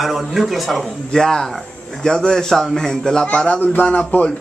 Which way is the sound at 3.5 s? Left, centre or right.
Left.